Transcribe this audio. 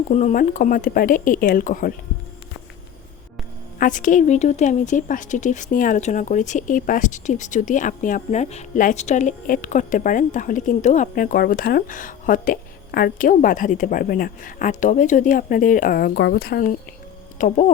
গুণমান কমাতে পারে এই অ্যালকোহল। আজকে এই ভিডিওতে আমি যে 5টি টিপস নিয়ে আলোচনা করেছি, এই 5টি টিপস যদি আপনি আপনার লাইফস্টাইলে অ্যাড করতে পারেন তাহলে কিন্তু আপনার গর্ভধারণ হতে আর কেউ বাধা দিতে পারবে না। আর তবে যদি আপনাদের গর্ভধারণ তবুও